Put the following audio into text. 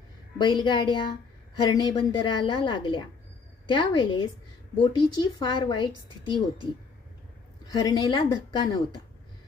बैलगाड्या हर्णे बंदराला लागल्या. त्यावेळेस बोटीची फार वाईट स्थिती होती. हर्णेला धक्का नव्हता.